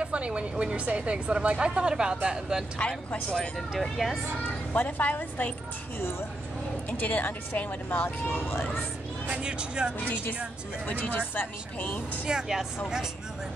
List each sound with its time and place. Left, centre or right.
0.0 s a woman's voice: right
2.8 s speech: left
3.8 s speech: centre
4.7 s speech: left
6.9 s speech: left
8.3 s speech: left
9.3 s a woman's voice: centre
10.9 s speech: left
12.3 s speech: centre